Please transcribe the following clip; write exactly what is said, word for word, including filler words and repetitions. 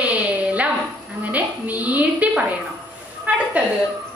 ഏലം. അങ്ങനെ നീട്ടി പറയണം. അടുത്തത്.